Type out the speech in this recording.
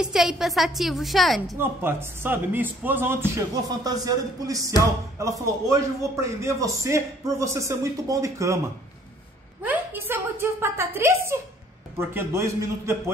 Aí pensativo, Xande? Não, Paty, sabe, minha esposa ontem chegou fantasiada de policial. Ela falou, hoje eu vou prender você por você ser muito bom de cama. Ué, isso é motivo pra tá triste? Porque 2 minutos depois